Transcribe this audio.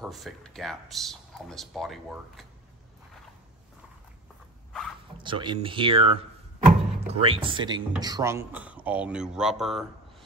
Perfect gaps on this bodywork. So in here, great fitting trunk, all new rubber.